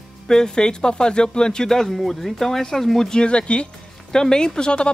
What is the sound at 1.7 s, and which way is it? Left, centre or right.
Speech, centre.